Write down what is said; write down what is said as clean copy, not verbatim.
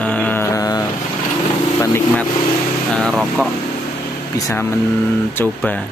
Penikmat rokok bisa mencoba.